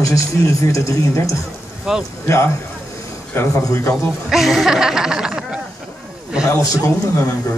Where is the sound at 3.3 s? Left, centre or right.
Left.